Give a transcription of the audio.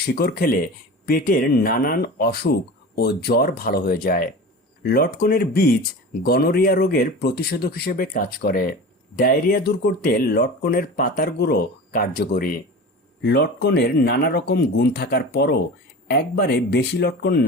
শিকড় খেলে পেটের নানান অসুখ ও জ্বর ভালো হয়ে যায়। লটকনের বীজ গনোরিয়া রোগের প্রতিষেধক হিসেবে কাজ করে। ডায়রিয়া দূর করতে লটকনের পাতার গুঁড়ো কার্যকরী। লটকনের নানা রকম গুণ থাকার পরও একবারে বেশি লটকন।